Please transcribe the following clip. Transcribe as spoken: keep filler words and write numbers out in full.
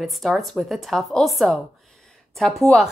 It starts with a taf also. Tapuach.